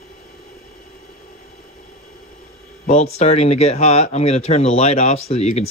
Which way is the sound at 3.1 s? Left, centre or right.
Left.